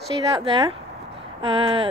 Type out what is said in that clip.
See that there?